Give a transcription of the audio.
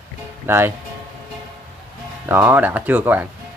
Đây. Đó, đã chưa các bạn?